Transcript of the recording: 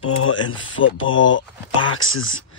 Ball and football boxes.